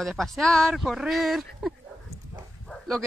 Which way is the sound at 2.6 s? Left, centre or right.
Centre.